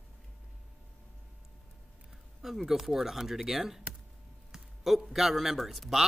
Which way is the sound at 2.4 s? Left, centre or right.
Centre.